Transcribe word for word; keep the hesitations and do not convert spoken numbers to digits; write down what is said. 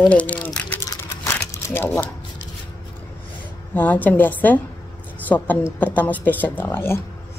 Goreng. Ya Allah. Nah, macam biasa, suapan pertama special untuk awak ya.